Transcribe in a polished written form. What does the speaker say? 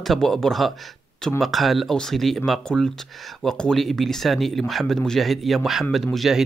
برهة. ثم قال: أوصلي ما قلت وقولي بلساني لمحمد مجاهد: يا محمد مجاهد.